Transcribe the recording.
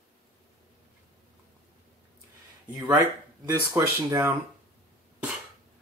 You write this question down.